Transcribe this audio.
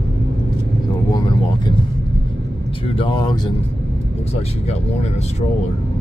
So a woman walking two dogs, and looks like she's got one in a stroller.